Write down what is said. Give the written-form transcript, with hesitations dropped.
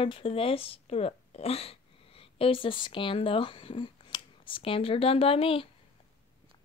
For this. It was a scam though. Scams are done by me.